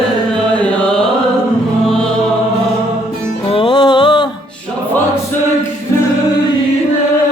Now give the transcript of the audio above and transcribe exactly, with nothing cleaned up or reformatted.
Dayanmaz. Oh. Şafak söktü yine.